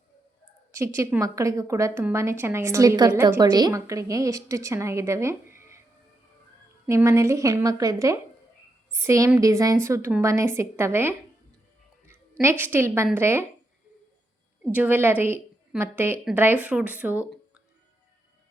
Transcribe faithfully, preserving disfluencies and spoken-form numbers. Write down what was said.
ಚಿಕ್ಕ ಚಿಕ್ಕ ಮಕ್ಕಳಿಗೂ ಕೂಡ ತುಂಬಾ ಚೆನ್ನಾಗಿ ನೋಡಿ. ಸ್ಲಿಪ್ಪರ್ ತಗೊಳ್ಳಿ. ಮಕ್ಕಳಿಗೆ ಎಷ್ಟು ಚೆನ್ನಾಗಿದ್ದಾವೆ. ನಿಮ್ಮನೇಲಿ ಹೆಣ್ಮಕ್ಳಿದ್ರೆ ಸೇಮ್ ಡಿಸೈನ್ಸು ತುಂಬಾ ಸಿಗ್ತವೆ. ನೆಕ್ಸ್ಟ್ ಇಲ್ಲಿ ಬಂದರೆ ಜುವೆಲರಿ ಮತ್ತು ಡ್ರೈ ಫ್ರೂಟ್ಸು.